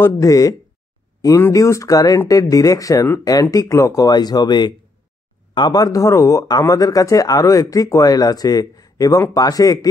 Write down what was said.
মধ্যে ইনডিউসড কারেন্টের direction anti clockwise হবে। আবার ধরো আমাদের কাছে আরও একটি কয়েল আছে এবং পাশে একটি